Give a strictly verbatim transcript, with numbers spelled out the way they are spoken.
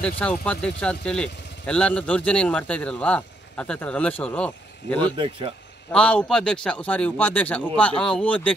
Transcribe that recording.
ಅಧ್ಯಕ್ಷ ಉಪಾಧ್ಯಕ್ಷ ಅಂತೇಳಿ ಎಲ್ಲರನ್ನ ದೌರ್ಜನ್ಯ ಏನು ಮಾಡ್ತಾ ಇದ್ದೀರಲ್ವಾ, ಅರ್ಥ ಆಯ್ತಲ್ಲ ರಮೇಶ್ ಅವರು? ಅಧ್ಯಕ್ಷ, ಹಾ ಉಪಾಧ್ಯಕ್ಷ, ಸಾರಿ ಉಪಾಧ್ಯಕ್ಷ, ಉಪ ಹಾ ಅಧ್ಯಕ್ಷ.